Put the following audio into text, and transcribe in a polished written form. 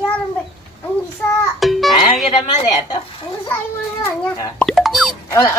Ya, aing bisa. Ayo kita mah atuh. Aing bisa aing mah. Ulah.